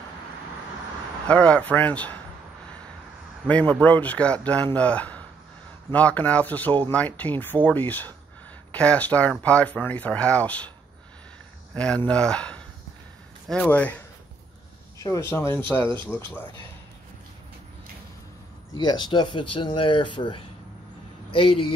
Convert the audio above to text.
All right, friends. Me and my bro just got done knocking out this old 1940s cast iron pipe underneath our house. And anyway, show you some of the inside of this looks like. You got stuff that's in there for 80